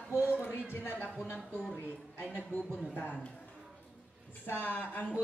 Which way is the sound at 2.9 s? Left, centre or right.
Left.